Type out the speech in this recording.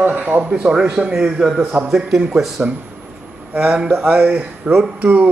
Of this oration is the subject in question, and I wrote to